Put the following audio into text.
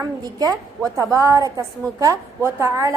பிஹம்திக வ தபாரக ஸ்முக வ தஆலா.